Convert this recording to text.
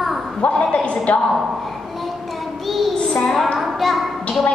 What letter is a dog? Letter D. Sad. Do you like